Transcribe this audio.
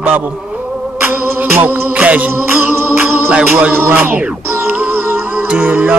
Bubble. Smoke occasion, like Royal Rumble. Dear Lord.